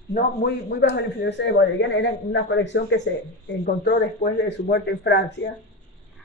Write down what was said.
No, muy, muy bajo la influencia de Valeriana, era una colección que se encontró después de su muerte en Francia.